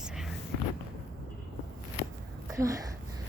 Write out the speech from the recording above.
그럼.